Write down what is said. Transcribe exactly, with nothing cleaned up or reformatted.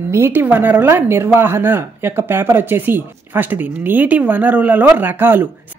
నీటి వనరుల నిర్వహణ యొక్క పేపర్ వచ్చేసి ఫస్ట్ది నీటి వనరులలో రకాలు.